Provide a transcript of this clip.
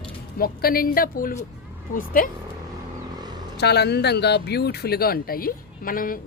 మొక్క నిండా పూలు పూస్తే చాలా అందంగా బ్యూటిఫుల్గా ఉంటాయి. మనం.